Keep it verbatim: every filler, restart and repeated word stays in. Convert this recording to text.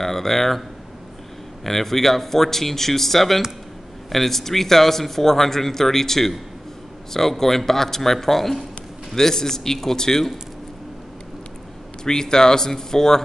Out of there. And if we got fourteen choose seven, and it's three thousand four hundred thirty-two. So going back to my problem, this is equal to three thousand four